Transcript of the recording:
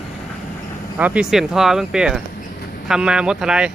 เอาพรีเซนต์ท่อเบิ่งเป้น่ะทำมาหมดเท่าไหร